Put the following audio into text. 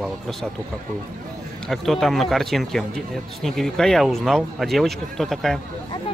Красоту какую. А кто там на картинке? Это снеговика я узнал. А девочка кто такая?